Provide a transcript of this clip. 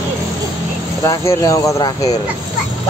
Terakhir nih, ongko terakhir.